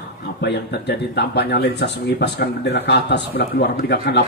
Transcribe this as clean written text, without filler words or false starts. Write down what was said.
Apa yang terjadi? Tampaknya Lensas mengibaskan bendera ke atas, bola keluar meninggalkan.